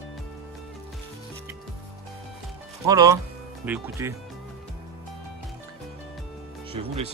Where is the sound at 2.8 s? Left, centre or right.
Centre.